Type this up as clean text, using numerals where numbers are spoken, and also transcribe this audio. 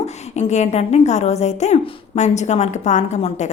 ఇంకేంటంటే ఇంకా ఆ రోజైతే మంచిగా మనకి పానకం ఉంటాయి.